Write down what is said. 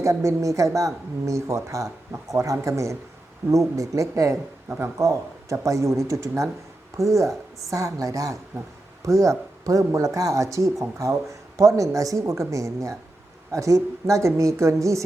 การบินมีใครบ้าง มีขอทานเนาะขอทานเขมรลูกเด็กเล็กแดงนะครับก็จะไปอยู่ในจุดๆนั้นเพื่อสร้างรายได้นะเพื่อเพิ่มมูลค่าอาชีพของเขา เพราะหนึ่งอาชีพคนเขมรเนี่ย อาชีพน่าจะมีเกิน